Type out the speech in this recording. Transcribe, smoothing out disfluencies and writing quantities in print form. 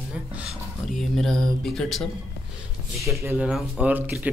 और ये मेरा विकेट, सब विकेट ले ले रहा हूँ और क्रिकेट।